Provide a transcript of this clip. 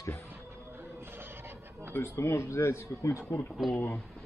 То есть ты можешь взять какую-нибудь куртку.